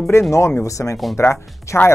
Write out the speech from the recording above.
Sobrenome você vai encontrar Child.